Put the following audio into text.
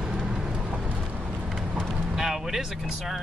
Now, what is a concern